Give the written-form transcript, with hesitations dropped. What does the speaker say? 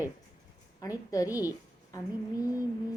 आणि तरी आम्ही मी मी.